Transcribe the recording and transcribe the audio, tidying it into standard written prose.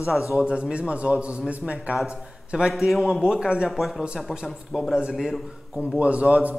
As odds, as mesmas odds, os mesmos mercados. Você vai ter uma boa casa de aposta para você apostar no futebol brasileiro com boas odds.